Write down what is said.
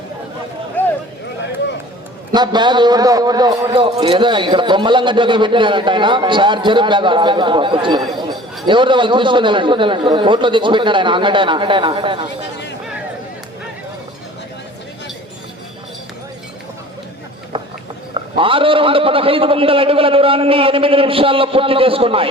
నా బ్యాగ్ ఎవరిదో ఏదో ఇక్కడ బొమ్మలంగడి దగ్గర పెట్టినారంట ఆయన. చార్జర్ బ్యాగ్ ఎవరిదో వాళ్ళు తీసుకుని వెళ్ళండి. కోర్టులో తెచ్చిపెట్టినాడు ఆయన అంగడి ఆయన. ఆరో రౌండ్ 1500 అడుగుల దూరాన్ని 8 నిమిషాల్లో పూర్తి చేసుకున్నాయి.